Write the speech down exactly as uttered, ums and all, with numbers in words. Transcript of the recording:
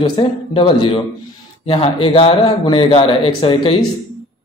से double zero. यहाँ ग्यारह गुणे ग्यारह एक सौ इक्कीस।